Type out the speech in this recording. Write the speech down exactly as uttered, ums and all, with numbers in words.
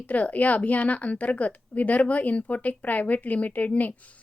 मित्र या अभियानाअंतर्गत विदर्भ इन्फोटेक प्रायव्हेट लिमिटेडने.